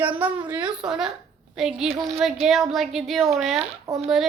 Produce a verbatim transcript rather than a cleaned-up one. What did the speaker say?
Yandan vuruyor, sonra e, Gihun ve G abla gidiyor oraya. Onları